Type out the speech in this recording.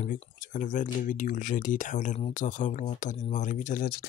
بكم معنا في هذا الفيديو الجديد حول المنتخب الوطني المغربي. ثلاثة.